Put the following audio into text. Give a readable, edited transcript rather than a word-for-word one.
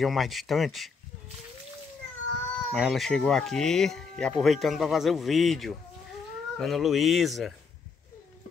Mais distante. Mas ela chegou aqui e aproveitando para fazer o vídeo. Dona Luísa.